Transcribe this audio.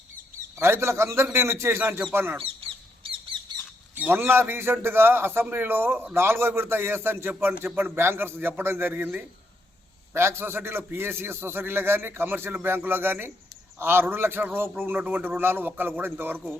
రైతులకు అందరికీ నేను ఇచ్చేసిన అని చెప్పన్నాడు. మొన్న రీసెంట్గా అసెంబ్లీలో నాలుగో విడత చేస్తానని చెప్పని బ్యాంకర్స్ చెప్పడం జరిగింది. బ్యాంక్ సొసైటీలో, పిఎస్సిఎస్ సొసైటీలో కానీ, కమర్షియల్ బ్యాంకులో కానీ ఆ 2 లక్షల రూపాయలు ఉన్నటువంటి రుణాలు ఒక్కరు కూడా ఇంతవరకు.